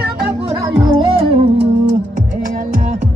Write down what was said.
Bakura yo.